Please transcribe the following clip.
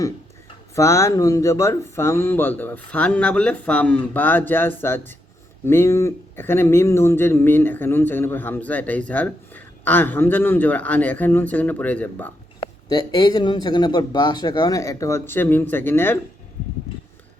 ফা নুন জবর ফাম বলতে হবে, ফান না বললে ফাম, বা যা সাচ। মিম, এখানে মিম নুন জের মিন, এখানে নুন সেকেন্ডের পর হামজা, এটা ইজহার। হামজা নুন জবর আনে, এখানে নুন সেকেন্ডের পরে যে বা। তো এই যে নুন সেকেন্ডের পর বা আসার কারণে এটা হচ্ছে মিম সেকেন্ডের।